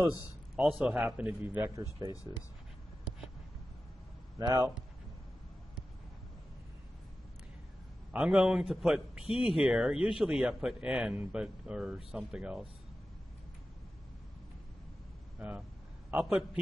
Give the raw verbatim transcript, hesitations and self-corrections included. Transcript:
Those also happen to be vector spaces. Now, I'm going to put P here. Usually I put N, but or something else. Uh, I'll put P.